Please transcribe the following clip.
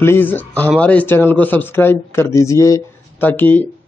Please हमारे इस channel को सब्सक्राइब कर दीजिए ताकि।